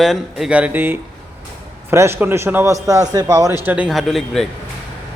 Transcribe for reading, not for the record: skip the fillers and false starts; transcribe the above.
এই গাড়িটি fresh condition অবস্থা আছে, পাওয়ার steering, hydraulic break.